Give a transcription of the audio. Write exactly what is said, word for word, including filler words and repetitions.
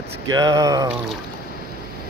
Let's go.